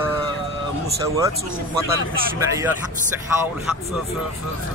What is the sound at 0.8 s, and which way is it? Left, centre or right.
Speech, centre.